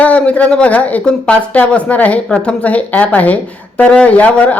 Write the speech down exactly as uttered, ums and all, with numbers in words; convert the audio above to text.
मित्रांनो बघा, एकूण पाच टॅब असणार आहे. प्रथमचं हे ॲप आहे, तर यावर.